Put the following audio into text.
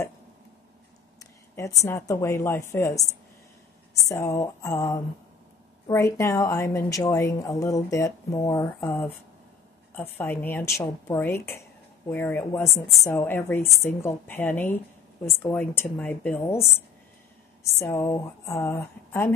It's not the way life is. So right now I'm enjoying a little bit more of a financial break where it wasn't so every single penny was going to my bills. So I'm